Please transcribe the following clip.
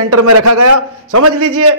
Centre में रखा गया। समझ लीजिए।